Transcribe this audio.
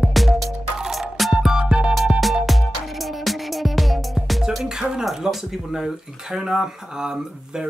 So Encona, lots of people know Encona, very